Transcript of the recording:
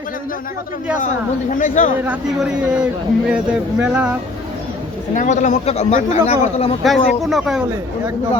ৰাতি কৰি এই যে মেলা। নাগৰতলা মটকা, নাগৰতলা মটকা। একো নকয় বোলে একদম।